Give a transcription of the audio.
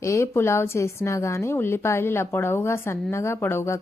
ఏ పులావ్ చేసినా కానీ ఉల్లిపాయలు ఇలా పొడవుగా సన్నగా పొడవుగా.